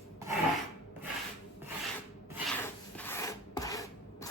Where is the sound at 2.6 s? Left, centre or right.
Centre.